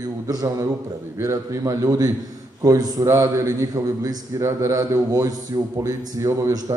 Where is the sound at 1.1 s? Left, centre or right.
Right.